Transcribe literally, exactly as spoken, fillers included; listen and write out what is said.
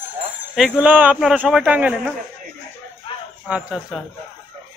এইগুলো আপনারা সবাই টাঙ্গাইলের না? আচ্ছা আচ্ছা।